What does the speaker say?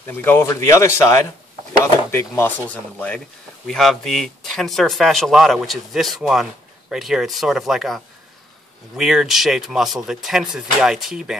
Then we go over to the other side, the other big muscles in the leg. We have the tensor fascia lata, which is this one right here. It's sort of like a weird shaped muscle that tenses the IT band.